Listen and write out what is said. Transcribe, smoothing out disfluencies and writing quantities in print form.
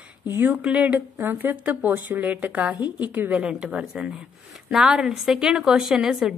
Euclid fifth postulate का ही equivalent version है। Now second question is,